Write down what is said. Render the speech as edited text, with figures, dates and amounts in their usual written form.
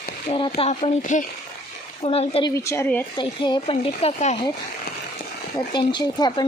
तर आता आपण इथे कोणाला तरी विचारूयात. तर इथे पंडित काका आहेत, तर त्यांच्या इथे आपण.